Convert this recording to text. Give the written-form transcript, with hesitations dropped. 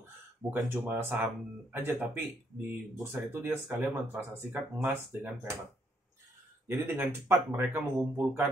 Bukan cuma saham aja, tapi di bursa itu dia sekalian mentransaksikan emas dengan perak. Jadi dengan cepat mereka mengumpulkan